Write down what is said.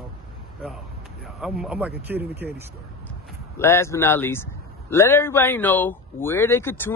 Yeah, I'm like a kid in a candy store. Last but not least, let everybody know where they could tune